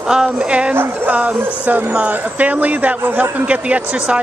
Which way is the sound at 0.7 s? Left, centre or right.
Right.